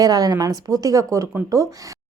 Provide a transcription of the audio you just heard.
మనస్ఫూర్తిగా కోరుకుంటూ.